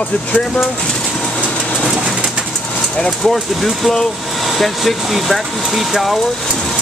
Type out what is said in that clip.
The trimmer, and of course the Duflo 1060 vacuum feed tower.